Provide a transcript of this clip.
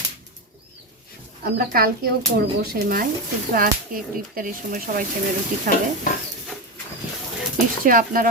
আমরা কালকেও করব সেমাই, কিন্তু আজকে একটু ইফতারির সময় সবাই সেমাই রুটি খাবে। নিশ্চয়ই আপনারা।